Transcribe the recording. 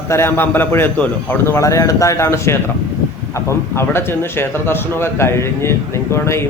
10:30 ആകുമ്പോൾ അമ്പലപ്പുഴ എത്തുമല്ലോ. അവിടുന്ന് വളരെ അടുത്തായിട്ടാണ് ക്ഷേത്രം. അപ്പം അവിടെ ചെന്ന് ക്ഷേത്ര ദർശനമൊക്കെ കഴിഞ്ഞ് നിങ്ങൾക്ക് വേണമെങ്കിൽ.